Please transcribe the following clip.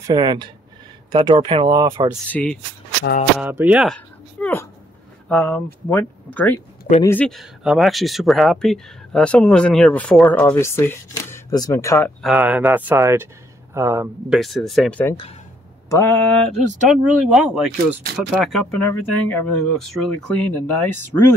And that door panel off, hard to see. But yeah, went great, went easy. I'm actually super happy. Someone was in here before, obviously. This has been cut, and that side, basically the same thing. But it was done really well. Like, it was put back up and everything. Everything looks really clean and nice. Really.